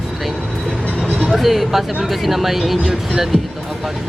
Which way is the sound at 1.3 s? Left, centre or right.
Centre.